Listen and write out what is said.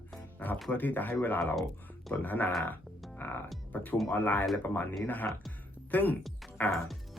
นะครับ เพื่อที่จะให้เวลาเราสนทนา ประชุมออนไลน์อะไรประมาณนี้นะฮะ ซึ่ง